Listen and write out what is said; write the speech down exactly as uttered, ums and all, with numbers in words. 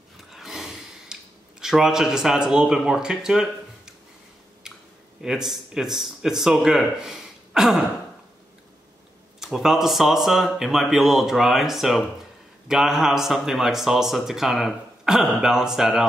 Sriracha just adds a little bit more kick to it. It's, it's, it's so good. Without the salsa, it might be a little dry, so gotta have something like salsa to kind of balance that out.